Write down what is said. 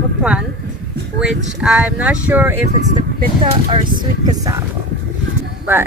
Plant, which I'm not sure if it's the bitter or sweet cassava, but